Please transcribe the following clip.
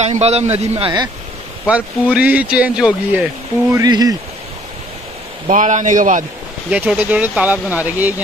Time बाद हम नदी में आए हैं, पर पूरी ही चेंज हो गई है, पूरी ही बाढ़ आने के बाद। ये छोटे छोटे तालाब बना रखे हैं।